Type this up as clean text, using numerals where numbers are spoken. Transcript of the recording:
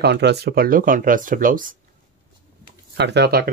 Contrast பல்லு, contrast blouse. அடுத்ததாக பார்க்குறது.